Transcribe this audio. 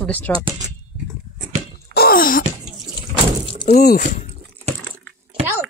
This truck. Oof. That